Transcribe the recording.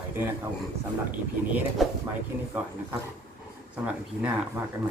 ด้วยนะครับผมสำหรับ EP นี้นะครับไว้แค่นี้ก่อนนะครับ สำหรับ EP หน้าว่ากันใหม่